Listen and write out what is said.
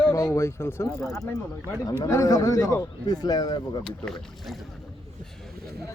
বাবু ভাই খেলছেন। পিছলে যাবো ভিতরে।